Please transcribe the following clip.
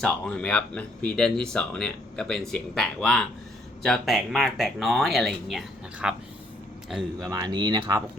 2เห็นไหมครับ pedal ที่2เนี่ยก็เป็นเสียงแตกว่าจะแตกมากแตกน้อยอะไรอย่างเงี้ยนะครับ เออประมาณนี้นะครับ